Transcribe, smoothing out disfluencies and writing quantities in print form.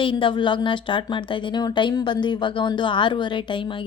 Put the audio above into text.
ಇಂದ ವ್ಲಾಗ್ನ ಸ್ಟಾರ್ಟ್ ಮಾಡ್ತಾ ಇದ್ದೀನಿ. ಟೈಮ್ ಬಂದು ಇವಾಗ ಒಂದು 6:30 ಟೈಮ್ ಆಗಿದೆ.